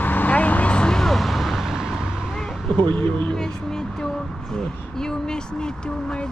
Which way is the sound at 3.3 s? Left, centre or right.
Centre.